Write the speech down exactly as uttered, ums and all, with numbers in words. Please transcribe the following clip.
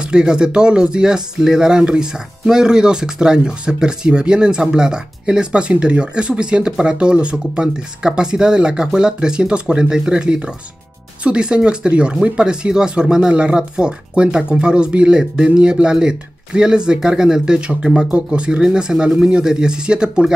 Friegas de todos los días le darán risa. No hay ruidos extraños, se percibe bien ensamblada. El espacio interior es suficiente para todos los ocupantes. Capacidad de la cajuela trescientos cuarenta y tres litros. Su diseño exterior, muy parecido a su hermana la RAV cuatro, cuenta con faros bi L E D de niebla L E D, rieles de carga en el techo, quemacocos y rines en aluminio de diecisiete pulgadas.